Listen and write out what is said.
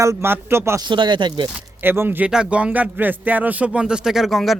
মাত্র 500 টাকায় থাকবে। এবং যেটা গঙ্গার ড্রেস 1350 টাকার গঙ্গার।